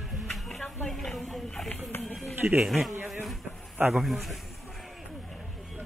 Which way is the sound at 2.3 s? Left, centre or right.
Right.